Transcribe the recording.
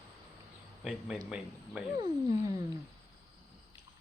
ไม่ อืม